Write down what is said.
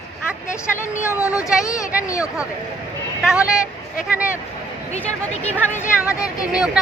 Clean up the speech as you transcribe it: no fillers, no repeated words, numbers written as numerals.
আর 23 সালের নিয়ম অনুযায়ী এটা নিয়োগ হবে। তাহলে এখানে বিচারপতি কিভাবে যে আমাদেরকে নিয়োগটা